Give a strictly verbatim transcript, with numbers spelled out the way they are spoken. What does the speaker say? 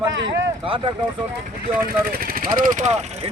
మంది contract outsourcing ఉద్యోగులు ఉన్నారు. మరొక.